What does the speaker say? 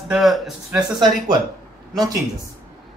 The stresses are equal, no changes.